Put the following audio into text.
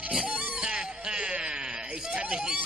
Ich kann dich nicht.